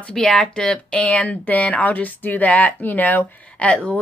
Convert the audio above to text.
To be active, and then I'll just do that, you know, at